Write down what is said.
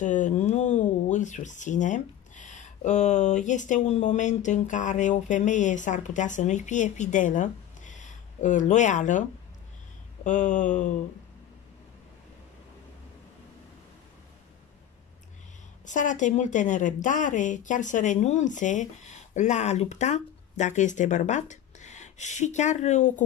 Nu îl susține. Este un moment în care o femeie s-ar putea să nu-i fie fidelă, loială, să arate multă nerăbdare, chiar să renunțe la a lupta, dacă este bărbat, și chiar o